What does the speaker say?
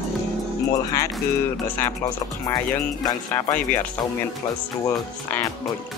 មូលហេតុគឺដោយសារផ្លូវស្រុកខ្មែរយើងដឹងស្រាប់ហើយវាអត់សូវមានផ្លូវស្រួលស្អាតដូច។